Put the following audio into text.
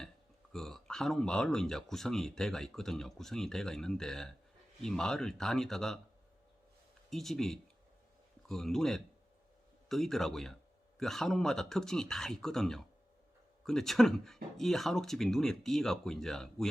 그 한옥 마을로 이제 구성이 돼가 있거든요. 구성이 돼가 있는데 이 마을을 다니다가 이 집이 그 눈에 뜨이더라고요. 그 한옥마다 특징이 다 있거든요. 근데 저는 이 한옥집이 눈에 띄어갖고 이제.